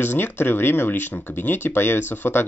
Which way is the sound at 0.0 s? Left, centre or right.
Left.